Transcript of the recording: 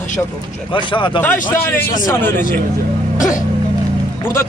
Haşat olacak? Kaç adam? Kaç tane insan ölecek? Burada.